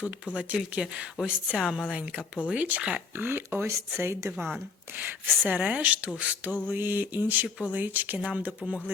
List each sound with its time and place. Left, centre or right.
0.8 s a woman's voice: centre
3.2 s speech: right
3.7 s speech: right
5.5 s speech: right